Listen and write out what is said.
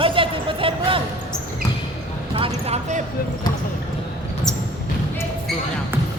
70%เพื่อน ขาดอีก30เครื่องมันจะระเบิด บึ้มยัง